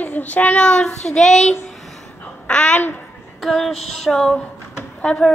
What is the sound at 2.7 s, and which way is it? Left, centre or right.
Speech, left.